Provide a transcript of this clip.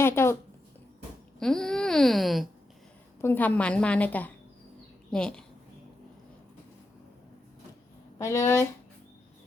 เจ้า เพิ่งทำหมันมาเนี่ยจ้ะ เนี่ย ไปเลย